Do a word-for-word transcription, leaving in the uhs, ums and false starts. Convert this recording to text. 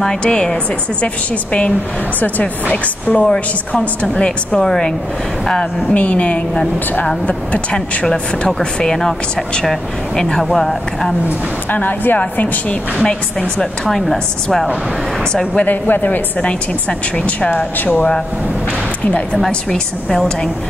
Ideas. It's as if she's been sort of exploring, she's constantly exploring um, meaning and um, the potential of photography and architecture in her work. Um, and I, yeah, I think she makes things look timeless as well. So whether, whether it's an eighteenth century church or a, you know, the most recent building.